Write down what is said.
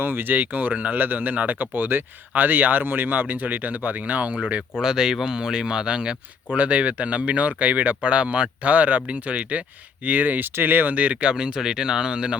விஜய்க்கும் ஒரு நல்லது வந்து நடக்க போகுது. அது யார் மூலிமா அப்படின்னு சொல்லிட்டு வந்து பார்த்தீங்கன்னா அவங்களுடைய குலதெய்வம் மூலியமாக தாங்க. குலதெய்வத்தை நம்பினோர் கைவிடப்பட மாட்டார் அப்படின்னு சொல்லிட்டு ஹிஸ்ட்ரியிலே வந்து இருக்குது அப்படின்னு சொல்லிட்டு நானும் வந்து.